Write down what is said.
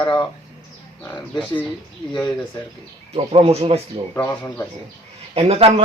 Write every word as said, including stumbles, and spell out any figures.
আরো আহ, বেশি ইয়ে হয়ে গেছে আর কি। প্রমোশন পাইছিল। প্রমোশন পাইছে। এমনিতে আমরা।